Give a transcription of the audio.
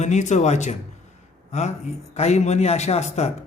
म्हणीचं वाचन. हां, काही म्हणी अशा असतात.